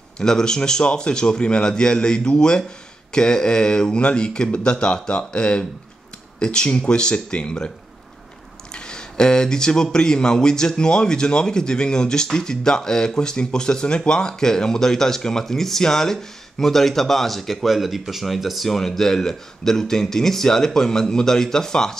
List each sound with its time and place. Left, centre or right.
0.2 s speech: centre
8.7 s speech: centre